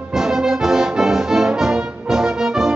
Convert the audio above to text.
(no speech)